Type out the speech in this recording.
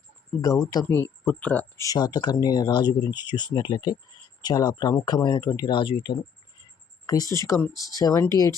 గౌతమి పుత్ర శాతకర్ణి అనే రాజు గురించి చూసినట్లయితే చాలా ప్రముఖమైనటువంటి రాజు ఇతను. క్రీస్తు శకం 78.